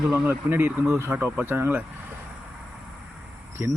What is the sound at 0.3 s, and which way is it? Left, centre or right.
Speech, right.